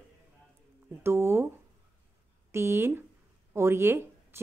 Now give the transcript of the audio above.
2, 3 और ये।